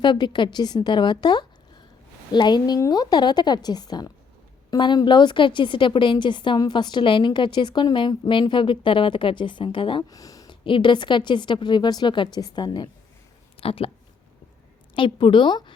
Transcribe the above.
Fabric cut చేసిన తర్వాత lining తర్వాత కట్ చేస్తాను. మనం బ్లౌజ్ కట్ చేసేటప్పుడు ఏం చేస్తాం, first lining cut చేసుకొని మేము మెయిన్ ఫ్యాబ్రిక్ తర్వాత కట్ చేస్తాం కదా. ఈ డ్రెస్ కట్ చేసేటప్పుడు రివర్స్లో కట్ చేస్తాను నేను అట్లా. ఇప్పుడు.